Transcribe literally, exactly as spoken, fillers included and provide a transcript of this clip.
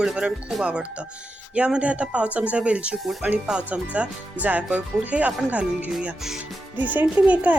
गोड वरण खूप आवडतं. यामध्ये आता पाव चमचा वेलची पूड आणि पाव चमचा जायफळ पूड हे आपण घालून घेऊया. रिसेंटली मी एका.